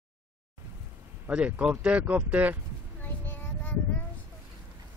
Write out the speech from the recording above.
Hadi kopte kopte.